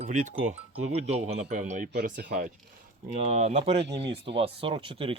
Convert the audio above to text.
Влітку пливуть довго, напевно, і пересихають. На передній міст у вас 44.